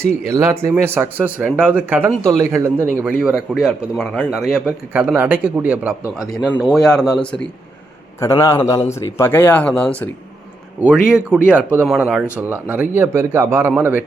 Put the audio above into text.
எல்லாத்துலேயுமே சக்ஸஸ். ரெண்டாவது, கடன் தொல்லைகள்லேருந்து நீங்கள் வெளிவரக்கூடிய அற்புதமான நாள். நிறைய பேருக்கு கடன் அடைக்கக்கூடிய பிராப்தம். அது என்ன நோயாக இருந்தாலும் சரி, கடனாக இருந்தாலும் சரி, பகையாக இருந்தாலும் சரி, ஒழியக்கூடிய அற்புதமான நாள்னு சொல்லலாம். நிறைய பேருக்கு அபாரமான வெற்றி.